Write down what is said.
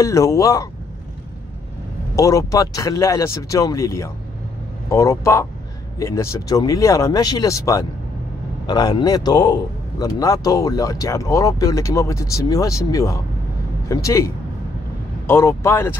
هو أوروبا تخلى على سبتة ومليليا. أوروبا، لأن سبتة ومليليا راه ماشي l'Espagne، راه النيتو ولا الناتو ولا الاتحاد الأوروبي ولا كما بغيتو تسميوها سميوها، فهمتي؟ أوروبا الا.